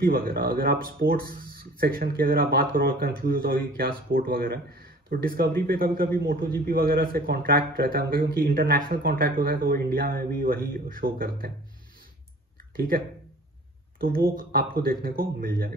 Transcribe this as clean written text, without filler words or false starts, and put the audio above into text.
वगैरह। अगर आप स्पोर्ट्स सेक्शन की अगर आप बात करो और कंफ्यूज हो कि क्या स्पोर्ट वगैरह है, तो डिस्कवरी पे कभी कभी मोटो जीपी वगैरह से कॉन्ट्रैक्ट रहता है उनका, क्योंकि इंटरनेशनल कॉन्ट्रैक्ट होता है तो वो इंडिया में भी वही शो करते हैं, ठीक है, तो वो आपको देखने को मिल जाएगा।